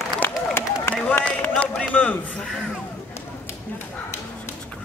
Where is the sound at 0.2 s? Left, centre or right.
Left.